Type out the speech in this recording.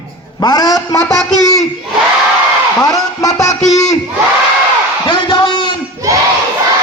भारत माता की, भारत माता की जय. जवान.